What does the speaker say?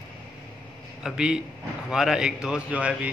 अभी हमारा एक दोस्त जो है अभी।